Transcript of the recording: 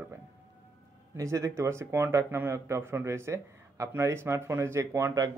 নিচে দেখতে পাচ্ছি কন্ট্যাক্ট নামে একটা অপশন রয়েছে। আপনার স্মার্টফোনে যে কন্ট্যাক্ট।